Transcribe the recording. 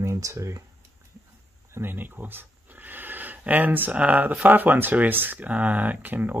Then 2, and then equals. And the 512S can